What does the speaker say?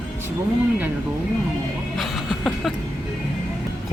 집어먹는 게 아니라 넣어 먹는 건가?